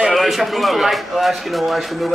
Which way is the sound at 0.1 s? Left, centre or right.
Centre.